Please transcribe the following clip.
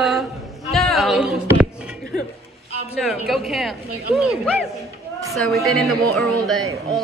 No. No, go camp. So we've been in the water all day, all